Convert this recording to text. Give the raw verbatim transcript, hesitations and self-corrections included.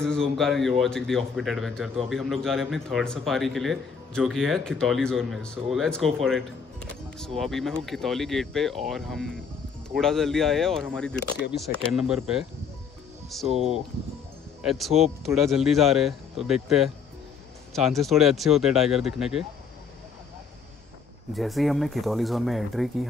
This is Omkar and you're watching the Offbeat Adventure. तो अभी हम लोग जा रहे हैं अपनी थर्ड सफारी के लिए, जो कि है खितौली जोन में। So let's go for it. So अभी मैं हूँ खितौली गेट पे और हम थोड़ा जल्दी आए हैं और हमारी जिप्सी अभी सेकेंड नंबर पे है। So let's hope थोड़ा जल्दी जा रहे हैं, तो देखते हैं, चांसेस थोड़े अच्छे होते हैं टाइगर दिखने के। जैसे ही हमने खितौली जोन में एंट्री की,